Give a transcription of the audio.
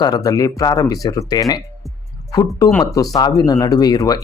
ಪ್ರಾರಂಭಿಸಿರುತ್ತೇನೆ. ಹುಟ್ಟು ಮತ್ತು ಸಾವಿನ ನಡುವೆ ಇರುವ.